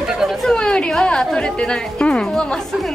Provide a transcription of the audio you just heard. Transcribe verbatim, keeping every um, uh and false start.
いつもよりは取れてない。いつもはまっすぐ。